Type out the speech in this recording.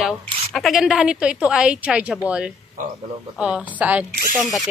Ang kagandahan nito, ito ay chargeable. Oh, dalawang battery. Oh, saan? Ito ang battery.